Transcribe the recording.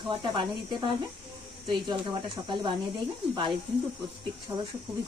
খাবারটা বানিয়ে দিতে পারবেন। তো এই জলখাবারটা সকালে বানিয়ে দেখবেন, বাড়ির কিন্তু প্রত্যেক সদস্য খুবই।